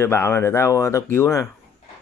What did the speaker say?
Bảo là để tao cứu nè.